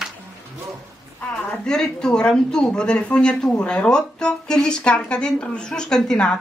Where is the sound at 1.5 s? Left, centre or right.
Centre.